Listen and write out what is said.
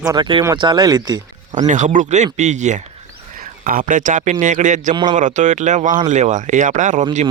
રકેબીમાં ચા લઈ લીધી અને હબળુક લઈને પી ગયા. આપણે ચા પીને નીકળ્યા, જમણવાર હતો એટલે વાહન લેવા એ આપણા રોમજી.